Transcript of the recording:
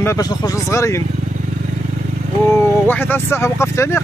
باش نخرج للصغارين. وواحد الساعة وقفت ثاني.